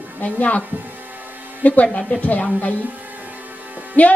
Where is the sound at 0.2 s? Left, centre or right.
Left.